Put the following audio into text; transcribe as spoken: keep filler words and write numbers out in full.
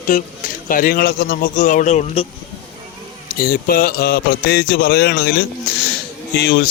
കാര്യങ്ങളൊക്കെ നമുക്ക് അവിടെ ഉണ്ട്. ഇപ്പോൾ പ്രത്യേകിച്ച് പറയുകയാണെങ്കിൽ ഈ ഉത്സവ.